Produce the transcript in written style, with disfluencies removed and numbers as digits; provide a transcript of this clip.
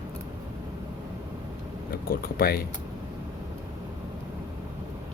แล้วกดเข้าไป